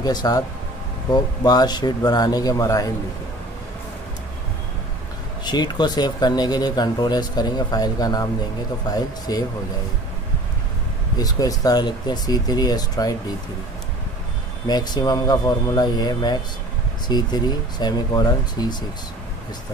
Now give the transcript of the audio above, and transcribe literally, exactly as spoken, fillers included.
के साथ को बार शीट बनाने के मराहिल लिखे। शीट को सेव करने के लिए कंट्रोल एस करेंगे, फाइल का नाम देंगे तो फाइल सेव हो जाएगी। इसको इस तरह लिखते हैं C three asterisk D three। Maximum का फॉर्मूला ये है max C three semicolon C six, इस तरह।